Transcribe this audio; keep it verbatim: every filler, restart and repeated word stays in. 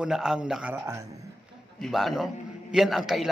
Na ang nakaraan. Di ba, ano? Yan ang kailangan.